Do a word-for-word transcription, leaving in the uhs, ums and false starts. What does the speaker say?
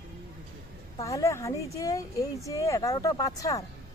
তাহলে হানি যে এই যে এগারোটা বাচ্চার।